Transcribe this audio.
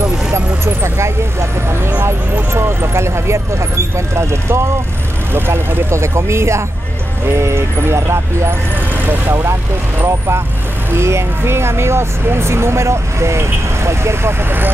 Visita mucho esta calle, ya que también hay muchos locales abiertos. Aquí encuentras de todo, locales abiertos de comida, comidas rápidas, restaurantes, ropa y en fin, amigos, un sinnúmero de cualquier cosa que puedas.